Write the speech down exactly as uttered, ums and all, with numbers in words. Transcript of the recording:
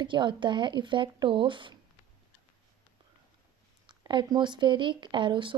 क्या होता है? Effect of atmospheric aerosol.